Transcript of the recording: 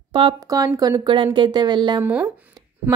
Popcorn కొనుక్కోవడానికి అయితే వెళ్ళాము.